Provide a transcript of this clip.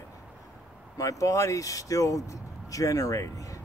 My body's still generating.